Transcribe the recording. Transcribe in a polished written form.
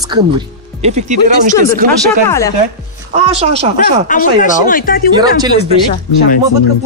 Scânduri. Efectiv, erau niște scânduri pe care stăteai. Așa, da, așa erau. Și noi, tati, erau cele vechi și acum văd că